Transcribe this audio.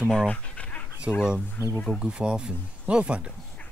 Tomorrow. So maybe we'll go goof off and we'll find out.